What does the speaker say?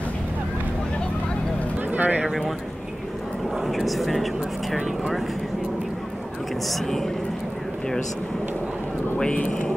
Alright everyone, I just finished with Kennedy Park. You can see there's way